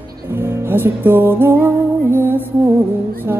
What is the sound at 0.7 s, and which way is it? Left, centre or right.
Music, right.